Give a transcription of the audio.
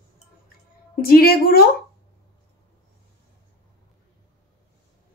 জিরে গুঁড়ো।